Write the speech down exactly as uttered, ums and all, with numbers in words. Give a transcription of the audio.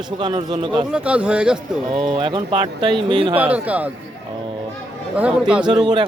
শুকানোর জন্য কাজ। ওগুলো কাজ হয়ে গেছে তো। ও, এখন পাটটাই মেইন হয়। পাটের কাজ। ও, তাছাড়া কোনো কাজ নেই। তিনশোর উপর।